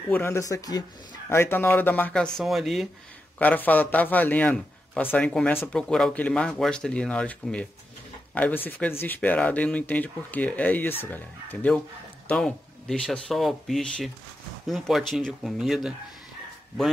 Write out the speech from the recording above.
Procurando essa aqui. Aí tá na hora da marcação ali, o cara fala, tá valendo. O passarinho começa a procurar o que ele mais gosta ali na hora de comer. Aí você fica desesperado e não entende por quê. É isso, galera, entendeu? Então, deixa só o alpiste, um potinho de comida.